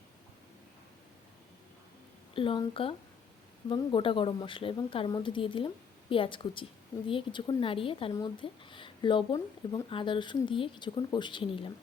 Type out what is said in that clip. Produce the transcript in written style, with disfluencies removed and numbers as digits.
লঙ্কা এবং গোটা গরম মশলা এবং তার মধ্যে দিয়ে দিলাম পেঁয়াজ কুচি। দিয়ে কিছুক্ষণ নাড়িয়ে তার মধ্যে লবণ এবং আদা রসুন দিয়ে কিছুক্ষণ কষিয়ে নিলাম।